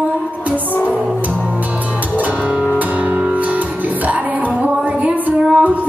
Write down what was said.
Walk this way. You're fighting a war against the wrong.